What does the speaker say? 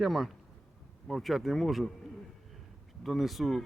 Тема, мовчати не можу. Донесу.